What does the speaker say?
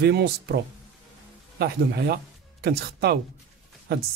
Vmos Pro. لاحظوا معايا كنتخطاو هاد.